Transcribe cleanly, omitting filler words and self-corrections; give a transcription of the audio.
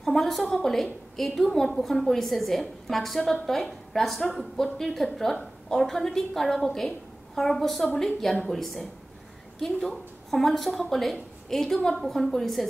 সমালোচকসকলে এইটোও মত পোষণ কৰিছে যে মাৰ্ক্সীয় তত্ত্বই ৰাষ্ট্ৰৰ উৎপত্তিৰ ক্ষেত্ৰত অৰ্থনৈতিক কাৰককে সৰ্বোচ্চ বুলি জ্ঞান কৰিছে। কিন্তু সমালোচকসকলে এইটো মত পোষণ কৰিছে।